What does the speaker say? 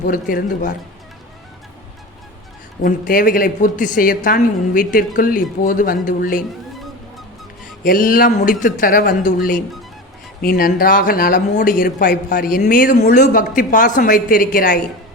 பொறுத்திருந்து பார். உன் தேவைகளை பூர்த்தி செய்யத்தான் உன் வீட்டிற்குள் இப்போது வந்து உள்ளேன். எல்லாம் முடித்து தர வந்து உள்ளேன். நீ நன்றாக நலமோடு இருப்பாய் பார். என் மீது முழு பக்தி பாசம் வைத்திருக்கிறாய்.